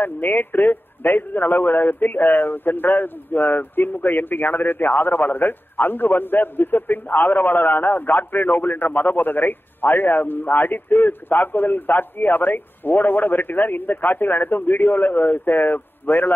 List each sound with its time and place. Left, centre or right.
0.0 s a man's voice: left